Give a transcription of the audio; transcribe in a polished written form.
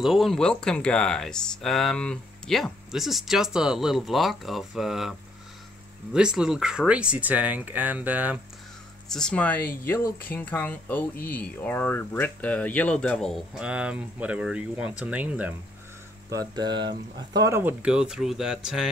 Hello and welcome, guys. Yeah, this is just a little vlog of this little crazy tank, and this is my yellow KingKong OE, or red yellow devil, whatever you want to name them. But I thought I would go through that tank.